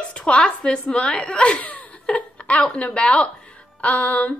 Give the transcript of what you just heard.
Twice this month out and about.